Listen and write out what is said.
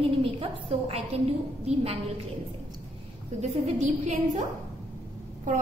Any makeup, so I can do the manual cleansing. So this is the deep cleanser. For